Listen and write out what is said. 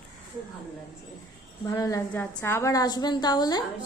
খুব ভালো লাগছে। ভালো লাগছে। আচ্ছা, আবার আসবেন তাহলে। আমি।